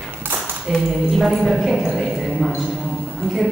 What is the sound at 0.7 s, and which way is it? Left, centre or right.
A woman's voice, centre.